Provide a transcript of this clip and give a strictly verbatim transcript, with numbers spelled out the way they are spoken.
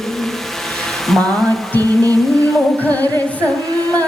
മാറ്റി നിൻ മുഖരസം.